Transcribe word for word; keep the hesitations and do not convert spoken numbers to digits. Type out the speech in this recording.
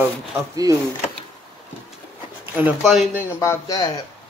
A few. And the funny thing about that.